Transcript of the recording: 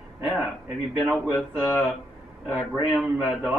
Yeah. Have you been out with Graham?